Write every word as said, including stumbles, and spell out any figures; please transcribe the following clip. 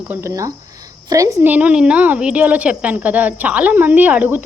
అనుకుంటున్నా. ఫ్రెండ్స్, నేను నిన్న వీడియోలో చెప్పాను కదా, చాలామంది అడుగుతూ.